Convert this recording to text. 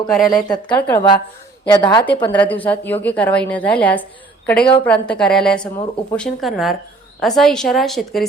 कार्यालय तत्काळ कळवा. या 10 ते 15 दिवसात योग्य कारवाई न झाल्यास कडेगाव प्रांत कार्यालयासमोर उपोषण करणार, असा इशारा शेतकरी.